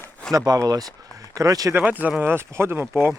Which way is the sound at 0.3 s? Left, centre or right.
Right.